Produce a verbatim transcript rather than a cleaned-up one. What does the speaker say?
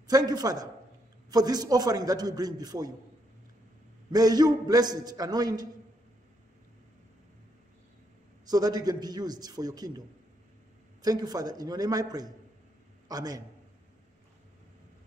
Thank you, Father, for this offering that we bring before you. May you bless it, anoint it, so that it can be used for your kingdom. Thank you, Father. In your name I pray. Amen.